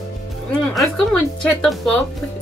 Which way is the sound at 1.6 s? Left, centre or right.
Centre.